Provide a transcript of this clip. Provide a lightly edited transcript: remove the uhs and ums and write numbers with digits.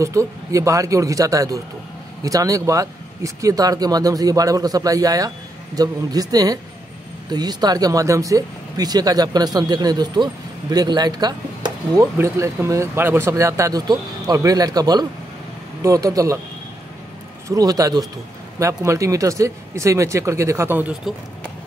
दोस्तों ये बाहर की ओर घिंचाता है दोस्तों। घिंचाने के बाद इसके तार के माध्यम से ये 12 वोल्ट का सप्लाई आया। जब हम घिसते हैं तो इस तार के माध्यम से पीछे का जब कनेक्शन देख रहे हैं दोस्तों ब्रेक लाइट का, वो ब्रेक लाइट में 12 वोल्ट सप्लाई आता है दोस्तों, और ब्रेक लाइट का बल्ब दोनों तरफ चलना शुरू होता है दोस्तों। मैं आपको मल्टीमीटर से इसे मैं चेक करके दिखाता हूँ दोस्तों।